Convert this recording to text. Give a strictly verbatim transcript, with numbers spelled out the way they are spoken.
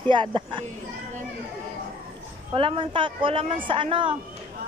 Yada. Wala man ta, wala man sa ano.